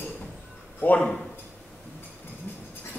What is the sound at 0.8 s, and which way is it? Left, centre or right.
Speech, left.